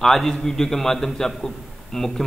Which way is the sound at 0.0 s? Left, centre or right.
Centre.